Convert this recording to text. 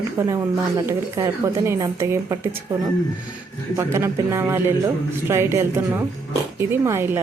పట్టుకునే ఉందా అన్నట్టుగా. కాకపోతే నేను అంతగా ఏం పట్టించుకోను. పక్కన పిన్న వాళ్ళ ఇల్లు, స్ట్రైట్ వెళ్తున్నాం. ఇది మా ఇల్లు.